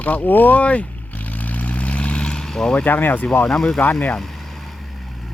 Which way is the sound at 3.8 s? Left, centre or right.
Left.